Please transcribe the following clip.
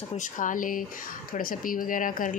कुछ खा ले, थोड़ा सा पी वगैरह कर।